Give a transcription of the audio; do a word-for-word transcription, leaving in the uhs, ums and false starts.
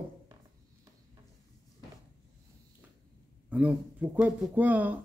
Alors, pourquoi, pourquoi